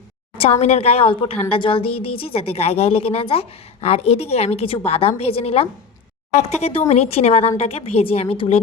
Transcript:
চাউমিনের গায়ে অল্প ঠান্ডা জল দিয়ে দিয়েছি যাতে গায়ে গায়ে লেগে না যায়। আর এদিকে আমি কিছু বাদাম ভেজে নিলাম। 1 থেকে 2 মিনিট চিনে বাদামটাকে ভেজে আমি তুলে।